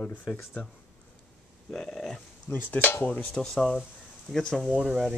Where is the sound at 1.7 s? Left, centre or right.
Centre.